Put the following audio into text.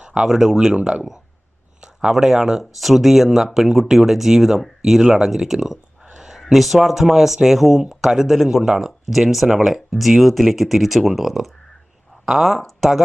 അവരുടെ ഉള്ളിലുണ്ടാകുമോ? അവിടെയാണ് ശ്രുതി എന്ന പെൺകുട്ടിയുടെ ജീവിതം ഇരുളടഞ്ഞിരിക്കുന്നത്. നിസ്വാർത്ഥമായ സ്നേഹവും കരുതലും കൊണ്ടാണ് ജെൻസൺ അവളെ ജീവിതത്തിലേക്ക് തിരിച്ചു കൊണ്ടുവന്നത്. ആ.